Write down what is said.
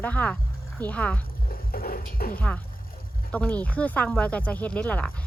นะคะนี่ค่ะ นี่ค่ะ ตรงนี้คือช่างบอยก็จะเฮ็ดเหล็กแล้วล่ะ